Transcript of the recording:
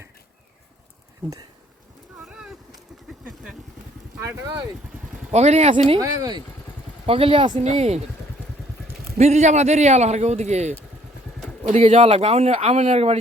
ওকে নিয়ে আসেনি, ওকে নিয়ে আসেনি। ভিতরে যাবো না, দেরি হলো। আর ওদিকে ওদিকে যাওয়া লাগবে। আমার বাড়ি।